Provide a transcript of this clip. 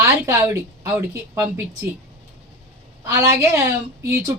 ఆవిడికి పంపించి, అలాగే ఈ చుట్టూ.